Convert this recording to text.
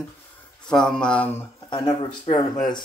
From another experiment.